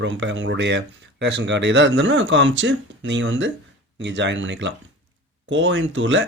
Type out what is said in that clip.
அப்புறம் உங்களுடைய ration card ஏதாவது இருந்ததுன்னா காமிச்சு நீங்கள் வந்து இங்கே ஜாயின் பண்ணிக்கலாம். கோயம்புத்தூரில்.